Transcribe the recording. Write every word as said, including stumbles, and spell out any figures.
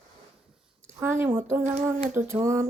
하나님, 어떤 상황에도 저와